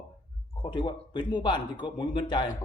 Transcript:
เขาถือว่าเป๋นหมู่บ้านตี้ก็บ่มีเงินจ่าย